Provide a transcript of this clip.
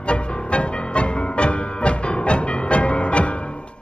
(no speech)